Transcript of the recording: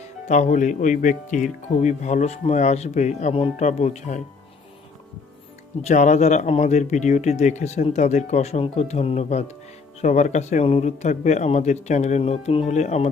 তাহলে ওই ব্যক্তির খুবই ভালো সময় আসবে এমনটা বোঝায়। যারা যারা আমাদের ভিডিওটি দেখেছেন তাদেরকে অসংখ্য ধন্যবাদ। সবার কাছে অনুরোধ থাকবে, আমাদের চ্যানেলে নতুন হলে আমাদের।